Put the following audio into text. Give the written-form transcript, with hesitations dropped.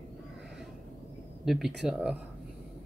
De Pixar.